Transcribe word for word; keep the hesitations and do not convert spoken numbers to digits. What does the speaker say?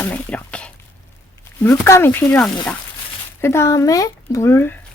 그다음에 이렇게 물감이 필요합니다. 그 다음에 물.